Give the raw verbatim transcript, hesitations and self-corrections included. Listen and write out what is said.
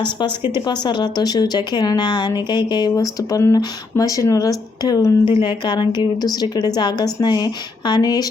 आसपास किती पसारा राहतो शिवच्या खेळण्या आणि काही काही वस्तू पण मशीनवरच ठेवून दिल्या आहे, कारण की दुसरीकडे जागाच नाही. आणि.